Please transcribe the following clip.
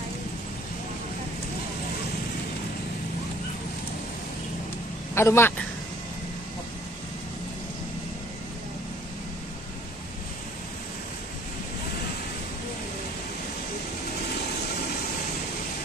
Aduh, Mak.